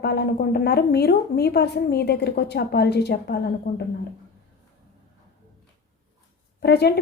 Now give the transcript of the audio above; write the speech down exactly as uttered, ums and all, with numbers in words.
చెప్పాలనుకుంటున్నారు. మీరు మీ పర్సన్ మీ దగ్గరికి వచ్చి అపాలజీ చెప్పాలనుకుంటున్నారు. ప్రజెంట్.